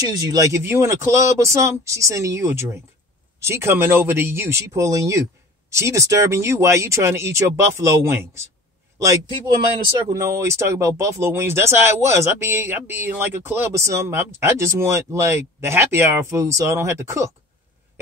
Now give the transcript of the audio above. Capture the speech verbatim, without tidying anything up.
Choose you. Like if you in a club or something, she sending you a drink. She coming over to you. She pulling you. She disturbing you while you trying to eat your buffalo wings. Like people in my inner circle know always talk about buffalo wings. That's how it was. I be I be in like a club or something. I, I just want like the happy hour food so I don't have to cook.